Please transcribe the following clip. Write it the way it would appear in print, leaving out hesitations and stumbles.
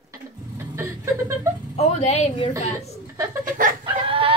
Oh damn, you're fast.